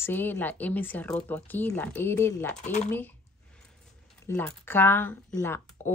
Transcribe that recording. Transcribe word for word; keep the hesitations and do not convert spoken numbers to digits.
C, la M se ha roto aquí, la R, la M, la K, la O.